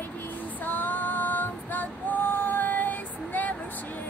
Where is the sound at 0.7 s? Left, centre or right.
Left.